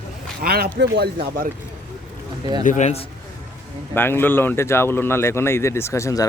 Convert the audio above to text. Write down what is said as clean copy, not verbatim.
అప్పుడే పోవాల్సింది ఆ బార్కి. ఇది ఫ్రెండ్స్, బెంగళూరులో ఉంటే జాబులు ఉన్నా లేకున్నా ఇదే డిస్కషన్.